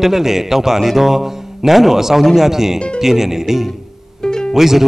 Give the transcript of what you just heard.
တလက်လက်တောက်ပနေသော နန်းတော်အဆောင်ကြီးများဖြင့် ပြည့်နှက်နေသည်။ ဝိဇ္ဇ